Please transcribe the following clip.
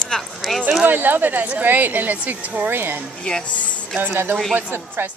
Isn't that crazy? Oh, I love it. It's great, and it's Victorian. Yes. Oh, no, what's the price?